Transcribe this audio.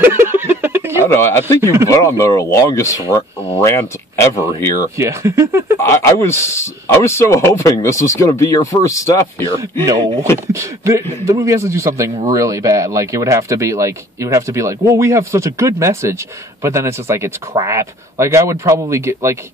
I don't know. I think you've put on the longest rant ever here. Yeah. I was so hoping this was going to be your first step here. No. The movie has to do something really bad. Like, it would have to be like, well, we have such a good message, but then it's just like, it's crap. Like, I would probably get, like,